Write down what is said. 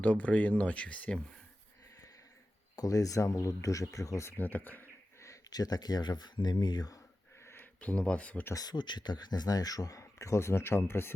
Доброї ночі всім. Коли замолод дуже приходиться мене так, чи так я вже не вмію планувати свого часу, чи так не знаю, що приходиться ночами працювати.